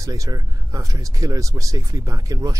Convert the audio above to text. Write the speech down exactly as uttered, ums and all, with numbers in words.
Later, after his killers were safely back in Russia.